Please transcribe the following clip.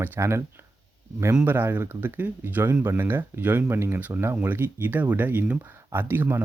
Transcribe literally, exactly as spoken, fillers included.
Channel member ஆகிறதுக்கு join பண்ணுங்கள். Join பண்ணிங்கன்னு சொன்னால் உங்களுக்கு இதை விட இன்னும் அதிகமான.